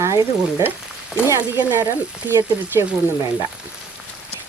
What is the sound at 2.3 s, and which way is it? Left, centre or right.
Frying, right.